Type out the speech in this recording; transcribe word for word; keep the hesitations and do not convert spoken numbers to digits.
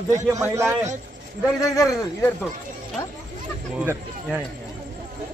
देखिए महिलाएं इधर इधर इधर इधर तो इधर यहाँ।